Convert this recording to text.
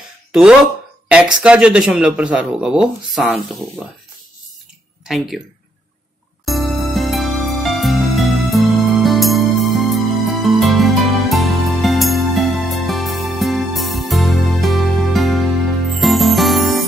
तो x का जो दशमलव प्रसार होगा वो शांत होगा। Thank you.